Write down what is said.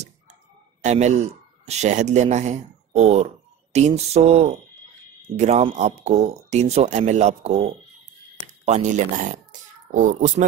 ml शहद लेना है और 300 ग्राम आपको 300 ml आपको पानी लेना है और उसमें।